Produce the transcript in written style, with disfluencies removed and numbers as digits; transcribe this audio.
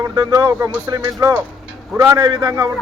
ఉంటుందో, ఒక ముస్లిం ఇంట్లో ఖురాన్ ఏ విధంగా ఉంటుందో.